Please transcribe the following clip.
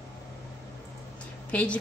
Page.